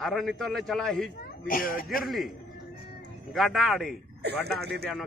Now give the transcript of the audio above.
ᱟᱨᱦᱚᱸ ᱱᱤᱛᱚᱜ ᱞᱮ ᱪᱟᱞᱟᱜᱼᱟ ᱡᱤᱨᱞᱤ ᱜᱟᱰᱟ ᱟᱲᱮ, ᱜᱟᱰᱟ ᱟᱲᱮ ᱨᱮᱭᱟᱜ ᱱᱚᱣᱟ।